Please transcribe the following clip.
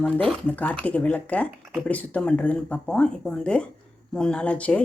வந்து இந்த கார்த்திகை விளக்கை எப்படி சுத்தம் பண்ணுறதுன்னு பார்ப்போம். இப்போ வந்து 3 நாளாச்சு.